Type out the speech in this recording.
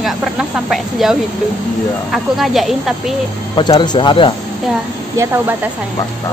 Nggak pernah sampai sejauh itu. Iya. Aku ngajakin tapi pacaran sehat ya? Ya, dia tahu batasannya.